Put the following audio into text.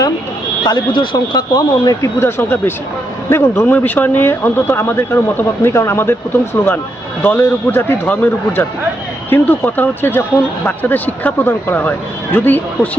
কালী পুজোর সংখ্যা কম, অন্য একটি পূজার সংখ্যা বেশি। দেখুন, ধর্মীয় বিষয় নিয়ে অন্তত আমাদের কারো মতামত নেই, কারণ আমাদের প্রথম স্লোগান দলের উপর জাতি, ধর্মের উপর জাতি। কিন্তু কথা হচ্ছে, যখন বাচ্চাদের শিক্ষা প্রদান করা হয়, যদি পশ্চিম